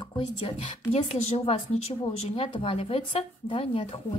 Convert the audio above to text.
Легко сделать. Если же у вас ничего уже не отваливается, да, не отходит,